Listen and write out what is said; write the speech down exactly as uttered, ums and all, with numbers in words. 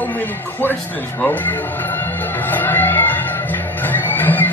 Many questions, bro.